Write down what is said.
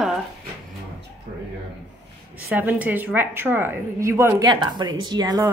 Oh, it's pretty, 70s retro. You won't get that, but it's yellow.